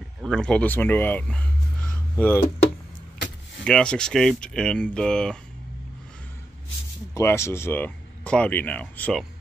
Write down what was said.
We're gonna pull this window out. The gas escaped and the glass is cloudy now. So.